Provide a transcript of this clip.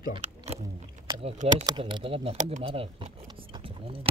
응. 아까 그 아저씨들 어디 갔나 한 점 하라. 장난해.